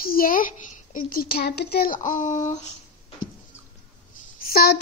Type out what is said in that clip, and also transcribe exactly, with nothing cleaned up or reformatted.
Here is the capital of South.